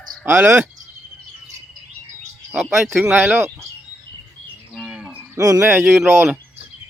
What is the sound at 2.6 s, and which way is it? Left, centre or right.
Speech, centre.